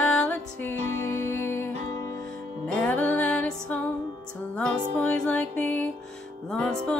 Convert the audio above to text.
Reality. Neverland is home to lost boys like me, lost boys.